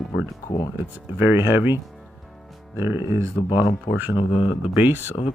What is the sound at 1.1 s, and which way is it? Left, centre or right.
Speech, right.